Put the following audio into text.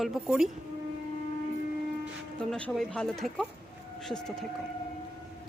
গল্প করি। তোমরা সবাই ভালো থেকো, সুস্থ থেকো।